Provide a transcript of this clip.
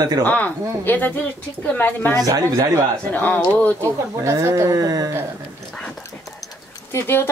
यतातिर ठिक्कै माथि झाडी भएको छ। हो, त्यो। त्यो देउता।